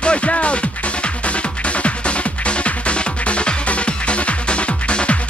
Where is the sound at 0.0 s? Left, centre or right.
Left.